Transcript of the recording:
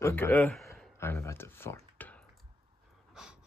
Look at her. I'm about to fart.